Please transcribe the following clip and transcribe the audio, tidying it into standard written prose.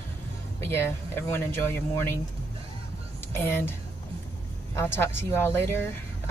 But yeah, everyone enjoy your morning, and I'll talk to you all later.